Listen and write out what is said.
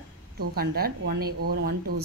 200, 1 1 2.